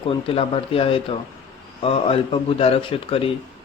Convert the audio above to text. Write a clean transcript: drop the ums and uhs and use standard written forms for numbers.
कोणते लाभार्थी आहेत? अ अल्पभूधारक शेतकरी.